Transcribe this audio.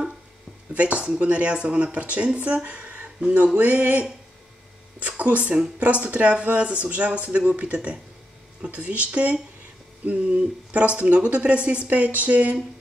Вече съм го нарязала на парченца. Много е вкусен. Просто трябва, заслужава се да го опитате. Ето вижте, просто много добре се изпече.